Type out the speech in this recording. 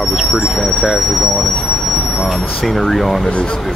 Is pretty fantastic on it. The scenery on it is